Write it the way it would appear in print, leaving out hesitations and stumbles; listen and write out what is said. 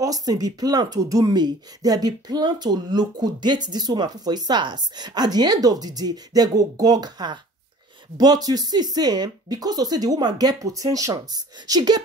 Austin be plan to do May, they be plan to liquidate this woman for his house. At the end of the day, they go gog her. But you see, say, because of say the woman get potentials, she get.